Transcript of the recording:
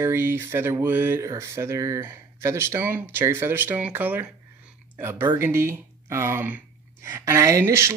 Featherwood or Featherstone, cherry Featherstone color, burgundy. And I initially